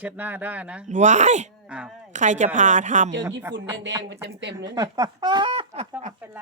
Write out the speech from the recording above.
ช็ดหน้าได้นะ ว้าย อ้าว ใครจะพาทำ เจอขี้ฝุ่นแดงๆ ไปเต็มๆ เลยเนี่ย ต้องเอาไป